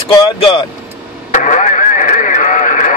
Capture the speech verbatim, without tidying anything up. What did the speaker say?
Squad gone.